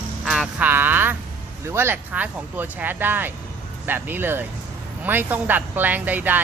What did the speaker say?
ขาหรือว่า rack ท้ายของตัวแชทได้แบบนี้เลย ไม่ต้องดัดแปลงใด